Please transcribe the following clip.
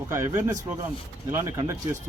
ఒక awareness programme ఇలానే conduct చేస్తూ.